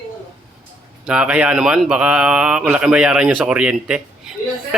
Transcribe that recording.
Nakakahiya naman, baka malaki bayaran nyo sa kuryente.